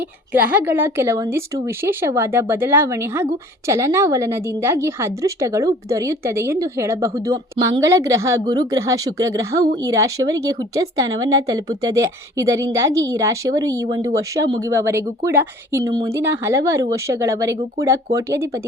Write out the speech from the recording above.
ಗ್ರಹಗಳ ಕೆಲವೊಂದಿಷ್ಟು ವಿಶೇಷವಾದ ಬದಲಾವಣೆ ಹಾಗೂ ಚಲನಾವಲನದಿಂದಾಗಿ ಅದೃಷ್ಟಗಳು ದೊರೆಯುತ್ತದೆ ಎಂದು ಹೇಳಬಹುದು. ಮಂಗಳ ಗ್ರಹ, ಗುರುಗ್ರಹ, ಶುಕ್ರಗ್ರಹವು ಈ ರಾಶಿಯವರಿಗೆ ಉಚ್ಚ ಸ್ಥಾನವನ್ನು ತಲುಪುತ್ತದೆ. ಇದರಿಂದಾಗಿ ಈ ರಾಶಿಯವರು ಈ ಒಂದು ವರ್ಷ ಮುಗಿಯುವವರೆಗೂ ಕೂಡ, ಇನ್ನು ಮುಂದಿನ ಹಲವಾರು ವರ್ಷಗಳವರೆಗೂ ಕೂಡ ಕೋಟ್ಯಾಧಿಪತಿ.